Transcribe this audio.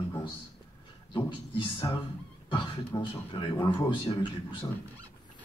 Immense. Donc, ils savent parfaitement se repérer. On le voit aussi avec les poussins.